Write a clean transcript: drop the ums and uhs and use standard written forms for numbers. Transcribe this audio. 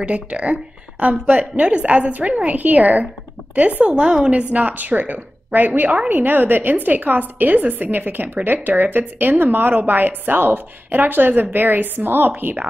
Predictor. But notice as it's written right here, this alone is not true, right? We already know that in-state cost is a significant predictor. If it's in the model by itself, it actually has a very small p-value.